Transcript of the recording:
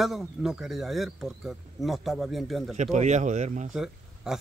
No quería ir porque no estaba bien bien del todo. Se podía joder más. Sí.